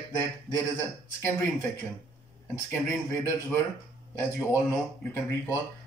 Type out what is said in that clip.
That there is a secondary infection, and secondary invaders were, as you all know, you can recall,